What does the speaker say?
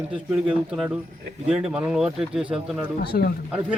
ఇంత స్పీడ్గా ఎదుగుతున్నాడు, ఇదేంటి మనల్ని ఓవర్టేక్ చేసి వెళ్తున్నాడు అని ఫీల్.